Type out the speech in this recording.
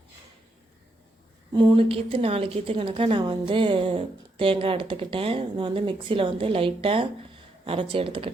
3 கீற்று 4 கீற்று கணக்காக நான் வந்து தேங்காய் எடுத்துக்கிட்டேன். நான் வந்து மிக்சியில் வந்து லைட்டாக அரைச்சி எடுத்துக்கிட்டேன்.